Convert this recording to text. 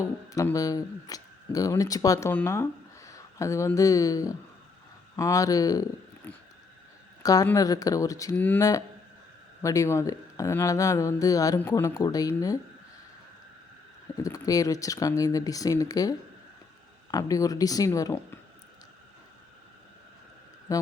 நம்ம கவனித்து பார்த்தோன்னா அது வந்து 6 கார்னர் இருக்கிற ஒரு சின்ன வடிவம் அது. அதனால தான் அது வந்து அருங்கோண கூடைன்னு இதுக்கு பேர் வச்சுருக்காங்க இந்த டிசைனுக்கு. அப்படி ஒரு டிசைன் வரும். அதான்.